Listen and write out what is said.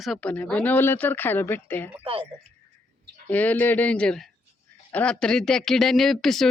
सोपं नाही, बनवलं तर खायला भेटते. मग काय तर. हे लय डेंजर. रात्री त्या किड्याने पिसळ.